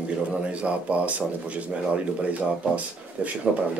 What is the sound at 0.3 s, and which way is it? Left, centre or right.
Speech, right.